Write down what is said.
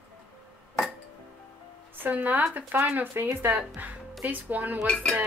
So now the final thing is that this one was the